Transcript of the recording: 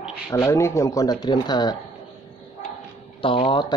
ឥឡូវនេះខ្ញុំគ្រាន់តែត្រៀមថាត